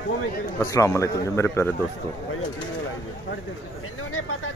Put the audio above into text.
السلام علیکم جی میرے پیارے دوستو۔